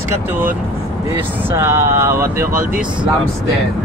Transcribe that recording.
Saskatoon. This, what do you call this? Lumsden.